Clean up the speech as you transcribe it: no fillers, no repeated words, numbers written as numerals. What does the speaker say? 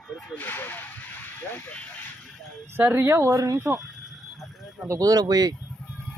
சரியா ஒரு நிமிஷம் அந்த குதிரை போய்.